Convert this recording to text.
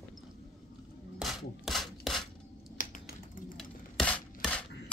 خوب.